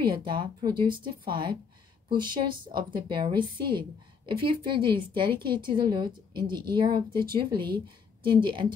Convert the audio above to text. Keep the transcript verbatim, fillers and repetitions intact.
Jehoiada produced five bushels of the berry seed. If your field is dedicated to the Lord in the year of the Jubilee, then the